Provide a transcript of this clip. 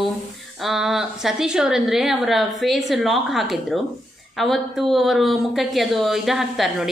ಸತೀಶ್ ಅವರಂದರೆ ಅವರ face lock ಹಾಕಿದ್ರು ಅವತ್ತು. ಅವರು ಮುಖಕ್ಕೆ ಅದು ಇದು ಹಾಕ್ತಾರೆ ನೋಡಿ.